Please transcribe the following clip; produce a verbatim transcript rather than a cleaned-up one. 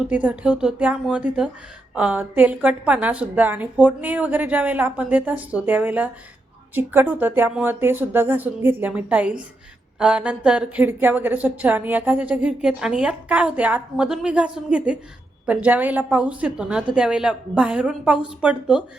तिथं ठेवतो, त्यामुळं तिथं तेलकटपणासुद्धा आणि फोडणी वगैरे ज्या वेळेला आपण देत असतो त्यावेळेला चिकट होतं, त्यामुळं ते सुद्धा घासून घेतल्या मी टाईल्स. नंतर खिडक्या वगैरे स्वच्छ आणि या काचेच्या खिडक्यात आणि यात काय होते, आतमधून मी घासून घेते, पण ज्या वेळेला पाऊस येतो ना तर त्यावेळेला बाहेरून पाऊस पडतो.